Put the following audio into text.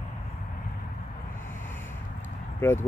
Brad.